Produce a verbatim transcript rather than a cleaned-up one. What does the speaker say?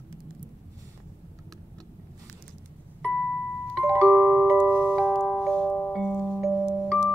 (no speech)